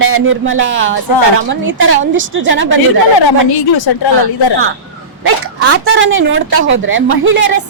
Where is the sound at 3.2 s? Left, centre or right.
Left.